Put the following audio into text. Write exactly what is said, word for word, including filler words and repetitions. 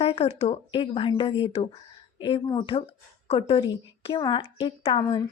काय करतो, एक भांडं घेतो, एक मोठं कटोरी किंवा एक तामण.